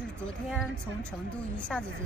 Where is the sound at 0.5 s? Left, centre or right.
Centre.